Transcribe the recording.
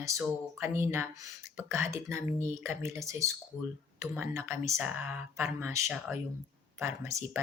So, kanina, pagkahatid namin ni Camila sa school, dumaan na kami sa parmasya o yung pharmacy.